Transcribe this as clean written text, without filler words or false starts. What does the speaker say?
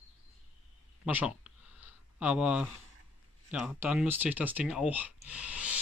Mal schauen. Aber ja, dann müsste ich das Ding auch.